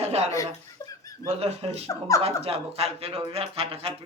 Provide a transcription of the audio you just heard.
গেল না, বললো সোমবার যাবো, কালকে রবিবার খাটাখাটি।